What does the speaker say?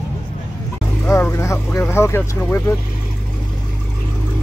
All right, we're gonna have a Hellcat's gonna whip it.